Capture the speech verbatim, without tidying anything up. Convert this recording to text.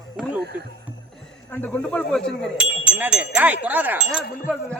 வீட்டுல விட்டு. அந்த குண்டு பல்பு வச்சிருக்கிறேன். என்னது? டேய், தொடாதடா. ஏன் குண்டு பல்பு?